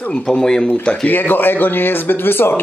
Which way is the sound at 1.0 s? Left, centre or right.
Left.